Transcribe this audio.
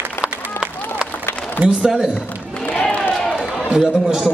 Не устали? Я думаю, что